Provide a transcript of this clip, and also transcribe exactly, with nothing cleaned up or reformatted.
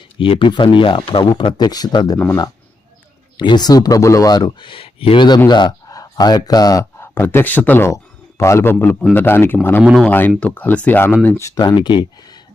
ఎపిఫనియా ప్రభు ప్రత్యక్షత దినమున యేసు ప్రభుల వారు ఏ విధంగా ఆ యొక్క ప్రత్యక్షతలో పాలుపంపులు పొందటానికి, మనమును ఆయనతో కలిసి ఆనందించటానికి.